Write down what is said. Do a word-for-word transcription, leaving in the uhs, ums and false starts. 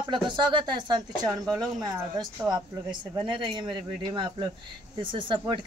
आप लोग का स्वागत है शांति चौहान ब्लॉग में। और दोस्तों आप लोग ऐसे बने रहिए मेरे वीडियो में, आप लोग इसे सपोर्ट।